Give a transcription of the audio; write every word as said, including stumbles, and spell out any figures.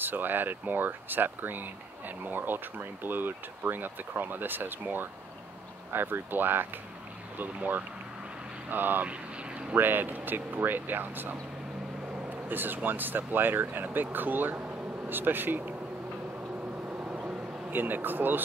So I added more sap green and more ultramarine blue to bring up the chroma. This has more ivory black, a little more um, red to gray it down some. This is one step lighter and a bit cooler, especially in the close.